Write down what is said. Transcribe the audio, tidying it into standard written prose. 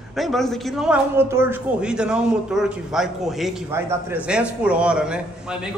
Lembrando que isso aqui não é um motor de corrida, não é um motor que vai correr, que vai dar 300 por hora, né? Mas bem.